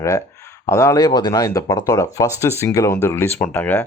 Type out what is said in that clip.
அதாலேயே பார்த்தீங்கன்னா இந்த படத்தோட ஃபஸ்ட்டு சிங்கிளை வந்து ரிலீஸ் பண்ணிட்டாங்க.